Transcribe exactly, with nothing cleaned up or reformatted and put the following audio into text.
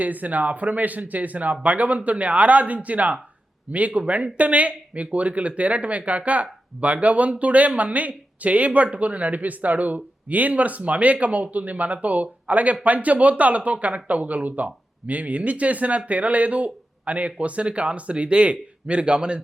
చేసిన, అఫర్మేషన్ చేసిన, భగవంతుణ్ణి ఆరాధించిన మీకు వెంటనే మీ కోరికలు తీరటమే కాక భగవంతుడే మన్ని చేయబట్టుకుని నడిపిస్తాడు. యూనివర్స్ మమేకమవుతుంది మనతో. అలాగే పంచభూతాలతో కనెక్ట్ అవ్వగలుగుతాం. మేము ఎన్ని చేసినా తీరలేదు అనే క్వశ్చన్కి ఆన్సర్ ఇదే. మీరు గమనించ.